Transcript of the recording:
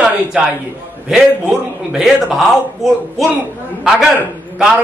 आनी चाहिए। भेदभाव पूर्ण अगर।